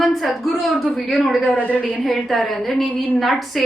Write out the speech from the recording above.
ಸದ್ಗುರು ಅವ್ರದ್ದು ವಿಡಿಯೋ ನೋಡಿದವ್ರು ಅದ್ರಲ್ಲಿ ಏನ್ ಹೇಳ್ತಾರೆ ಅಂದ್ರೆ, ನೀವು ಈ ನಟ್ಸ್.